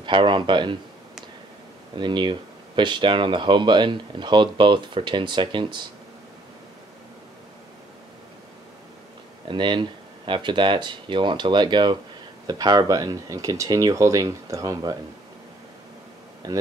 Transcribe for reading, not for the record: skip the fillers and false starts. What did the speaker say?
Power on button, and then you push down on the home button and hold both for 10 seconds. And then after that, you'll want to let go the power button and continue holding the home button. And